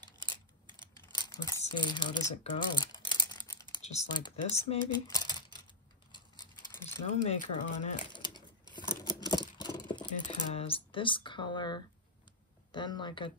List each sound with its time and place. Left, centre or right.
0.0 s scissors: centre
1.1 s a sound: centre
3.7 s speech: left
7.2 s speech: left
8.1 s a sound: centre
8.7 s computer keyboard: centre
10.5 s speech: left